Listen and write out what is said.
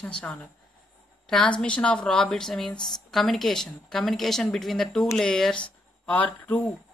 Channel. Transmission of raw bits means communication between the two layers or two.